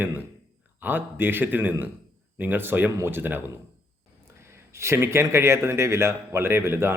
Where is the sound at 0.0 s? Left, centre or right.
Right.